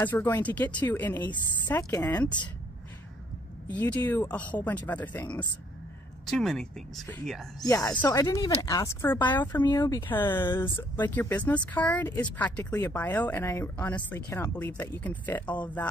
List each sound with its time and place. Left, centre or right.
0.0 s speech: centre
3.7 s speech: centre
7.6 s speech: centre